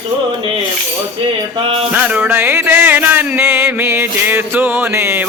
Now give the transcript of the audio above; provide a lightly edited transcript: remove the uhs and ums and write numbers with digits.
ఓ సీత. నరుడైతే నన్నేమి చేస్తూనే.